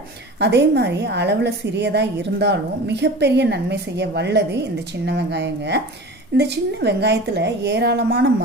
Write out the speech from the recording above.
அதே மாதிரி அளவில் சிறியதாக இருந்தாலும் மிகப்பெரிய நன்மை செய்ய வல்லது இந்த சின்ன வெங்காயங்க. இந்த சின்ன வெங்காயத்தில் ஏராளமான